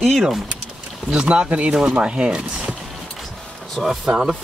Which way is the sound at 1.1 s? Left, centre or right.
Centre.